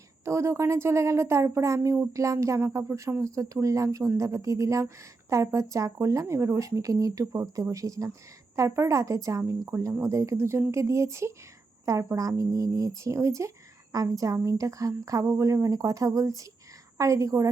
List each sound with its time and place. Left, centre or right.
0.3 s speech: right